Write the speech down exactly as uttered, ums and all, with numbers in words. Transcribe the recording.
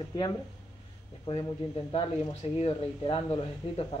Septiembre, después de mucho intentarlo y hemos seguido reiterando los escritos para